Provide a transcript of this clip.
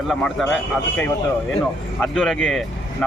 ಎಲ್ಲ ಮಾಡ್ತಾರೆ. ಅದಕ್ಕೆ ಇವತ್ತು ಏನು ಅದ್ದೂರಾಗಿ ನಾವು.